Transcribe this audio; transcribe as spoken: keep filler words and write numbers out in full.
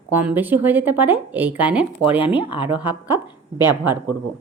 কম বেশি হয়ে যেতে পারে, এই কারণে পরে আমি আরও হাফ কাপ ব্যবহার করব।